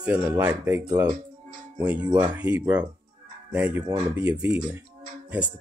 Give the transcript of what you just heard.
Feeling like they glow when you are a hero. Now you want to be a villain. Pass the